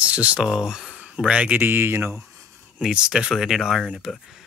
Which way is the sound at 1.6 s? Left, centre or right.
Right.